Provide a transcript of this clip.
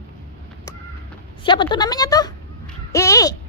Siapa tuh namanya tuh? Ii.